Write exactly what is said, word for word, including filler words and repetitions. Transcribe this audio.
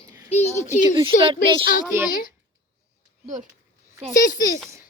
bir, iki, üç, dört, beş, altı, diye. Dur. Sessiz.